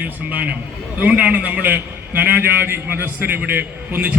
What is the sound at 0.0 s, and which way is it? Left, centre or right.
A man's voice, right.